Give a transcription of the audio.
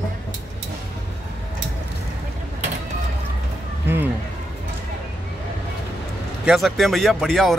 कह सकते हैं भैया बढ़िया हो।